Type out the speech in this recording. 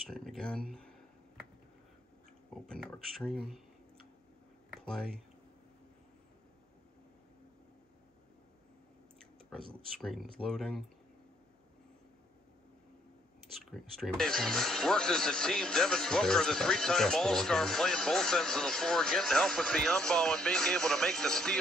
Stream again. Open network stream. Play. The screen is loading. Stream worked as a team. Devin Booker, the three-time All-Star, playing both ends of the floor, getting help with Biyombo and being able to make the steal.